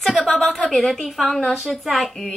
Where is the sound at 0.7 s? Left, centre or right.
Centre.